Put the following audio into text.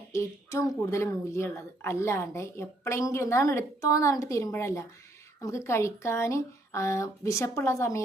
ഏറ്റവും കൂടുതൽ മൂല്യമുള്ളത്. അല്ലാണ്ട് എപ്പോഴെങ്കിലും എന്താണ് എടുത്തോന്ന് പറഞ്ഞിട്ട് തരുമ്പോഴല്ല, നമുക്ക് കഴിക്കാൻ വിശപ്പുള്ള സമയത്ത്.